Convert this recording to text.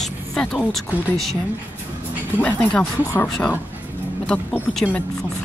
Vet oldschool disje. Doet me echt denken aan vroeger of zo. Met dat poppetje van.